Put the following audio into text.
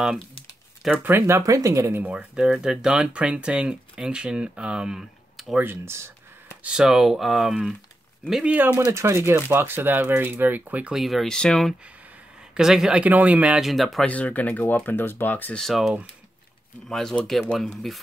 They're not printing it anymore. They're done printing Ancient Origins. So maybe I'm gonna try to get a box of that very, very quickly, very soon, because I can only imagine that prices are gonna go up in those boxes. So might as well get one